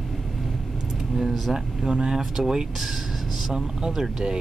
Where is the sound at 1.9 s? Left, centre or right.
Right.